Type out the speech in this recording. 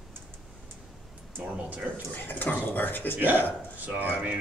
Normal territory. Normal market. Yeah. So, I mean,